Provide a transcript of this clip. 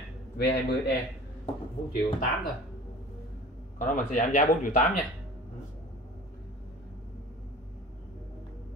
V20 SE 4,8 triệu thôi. Còn đó mình sẽ giảm giá 4,8 triệu nha.